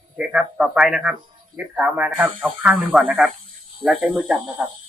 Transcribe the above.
โอเคครับ ต่อไปนะครับ ยึดขามานะครับ เอาข้างหนึ่งก่อนนะครับ แล้วใช้มือจับนะครับ